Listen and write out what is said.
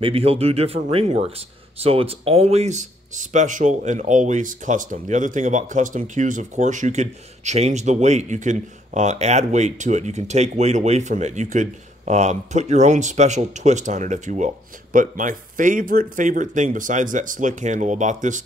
Maybe he'll do different ringworks. So it's always special and always custom. The other thing about custom cues, of course, you could change the weight. You can add weight to it. You can take weight away from it. You could put your own special twist on it, if you will. But my favorite, favorite thing besides that slick handle about this